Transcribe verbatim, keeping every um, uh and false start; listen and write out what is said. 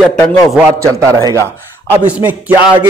या tongue of war चलता रहेगा। अब इसमें क्या आगे।